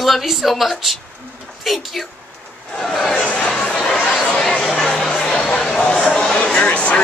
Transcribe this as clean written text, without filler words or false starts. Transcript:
Love you so much. Thank you.